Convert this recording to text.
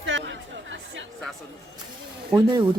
오늘 우리.